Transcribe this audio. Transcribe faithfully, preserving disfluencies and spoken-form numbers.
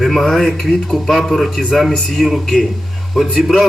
Вимагає квітку папороті замість її руки. От зібрав.